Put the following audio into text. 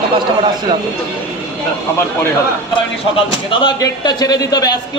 Customer আসছে না। আবার পরে হবে। হয়নি সকাল থেকে। দাদা, গেটটা ছেড়ে দিতে হবে।